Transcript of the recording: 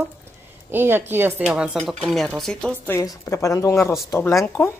Y aquí estoy avanzando con mi arrocito. Estoy preparando un arrocito blanco.